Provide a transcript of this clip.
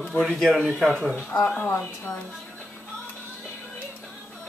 What do you get on your calculator? Oh, on times.